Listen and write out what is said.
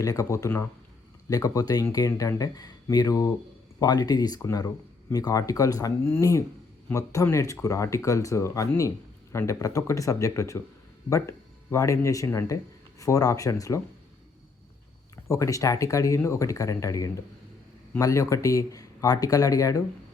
చేయలేకపోతున్నా. లేకపోతే ఇంకేంటంటే మీరు పాలిటీ తీసుకున్నారు, మీకు ఆర్టికల్స్ అన్నీ మొత్తం నేర్చుకున్నారు, ఆర్టికల్స్ అన్నీ అంటే ప్రతి ఒక్కటి సబ్జెక్ట్ వచ్చు. బట్ వాడు ఏం చేసిండంటే 4 ఆప్షన్స్లో ఒకటి స్టాటిక్ అడిగిండు, ఒకటి కరెంట్ అడిగిండు, మళ్ళీ ఒకటి ఆర్టికల్ అడిగాడు.